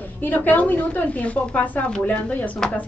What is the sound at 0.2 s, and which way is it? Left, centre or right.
A woman's voice, left.